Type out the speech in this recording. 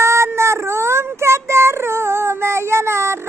Yanarım kederime yanarım.